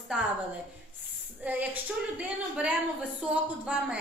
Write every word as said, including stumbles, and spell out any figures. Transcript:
Ставили. С- е, Якщо людину беремо високу два метри.